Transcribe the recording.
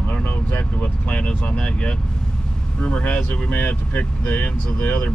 I don't know exactly what the plan is on that yet. Rumor has it we may have to pick the ends of the other